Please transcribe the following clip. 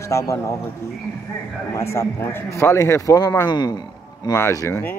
Tauba nova aqui, essa ponte. Fala em reforma, mas não age, né?